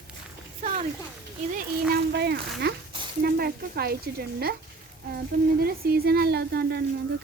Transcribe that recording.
Sorry, ഇത് ഈനാമ്പഴമാണ്. ഈനാമ്പഴമൊക്കെ കഴിച്ചിട്ടുണ്ട്. അപ്പം ഇതിന് സീസൺ അല്ലാത്തതുകൊണ്ടാണ് നമുക്ക്.